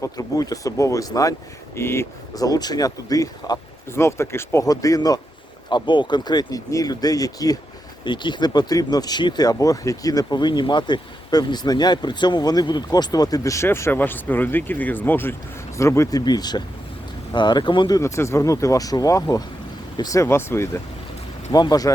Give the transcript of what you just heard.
Потребують особових знань і залучення туди, а знов таки ж погодинно або у конкретні дні людей, яких не потрібно вчити, або які не повинні мати певні знання, і при цьому вони будуть коштувати дешевше, а ваші співробітники зможуть зробити більше. Рекомендую на це звернути вашу увагу, і все у вас вийде. Вам бажаю.